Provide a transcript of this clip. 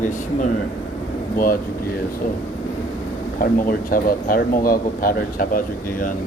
힘을 모아주기 위해서 발목하고 발을 잡아주기 위한.